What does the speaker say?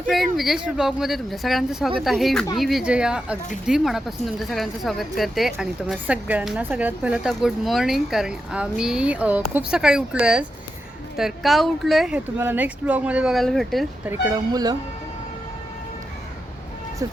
Friend, विजयश्री ब्लॉगमध्ये तुमच्या सगळ्यांचं स्वागत आहे. मी विजया अगदी मनापासून तुमच्या सगळ्यांचं स्वागत करते आणि तुम्हाला सगळ्यांना सगळ्यात पहिलं तर गुड मॉर्निंग, कारण आम्ही खूप सकाळी उठलो आहे आज. तर का उठलो आहे हे तुम्हाला नेक्स्ट ब्लॉगमध्ये बघायला भेटेल. तर इकडं मुलं.